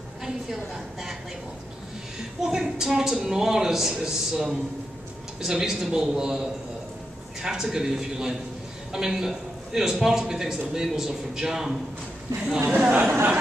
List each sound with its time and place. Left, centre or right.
2.4 s a woman's voice: centre
12.6 s speech: right